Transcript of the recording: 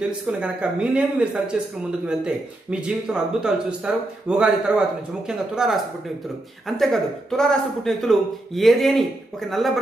తెలుసుకుని కనుక మీ నేమ్ మీరు సెర్చ్ చేసుకుని ముందుకు వెళ్తే మీ జీవితంలో అద్భుతాలు చూస్తారు ఉగాది తర్వాత నుంచి. ముఖ్యంగా తులారాశి పుట్టిన వ్యక్తులు. అంతేకాదు, తులారాశి పుట్టిన వ్యక్తులు ఏదేని ఒక నల్ల